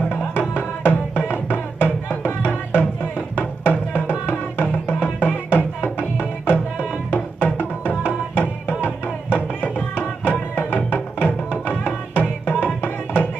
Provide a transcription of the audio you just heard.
(no speech)